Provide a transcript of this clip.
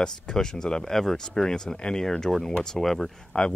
Best cushions that I've ever experienced in any Air Jordan whatsoever. I've